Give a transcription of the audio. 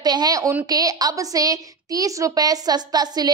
हैं उनके अब से 30 रुपए सस्ता।